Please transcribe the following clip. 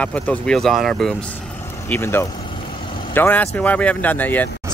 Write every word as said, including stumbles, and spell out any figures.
Put those wheels on our booms, even though. Don't ask me why we haven't done that yet.